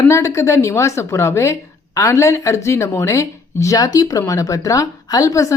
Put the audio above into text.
ಕರ್ನಾಟಕದ ನಿವಾಸ ಪುರಾವೆ, ಆನ್ಲೈನ್ ಅರ್ಜಿ ನಮೂನೆ, ಜಾತಿ ಪ್ರಮಾಣ ಪತ್ರ, ಅಲ್ಪ.